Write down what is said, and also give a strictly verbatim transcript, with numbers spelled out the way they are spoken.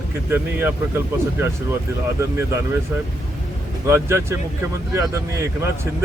की त्यांनी या प्रकल्पासाठी आशीर्वाद दिला. आदरणीय दानवे साहेब, राज्याचे मुख्यमंत्री आदरणीय एकनाथ शिंदे.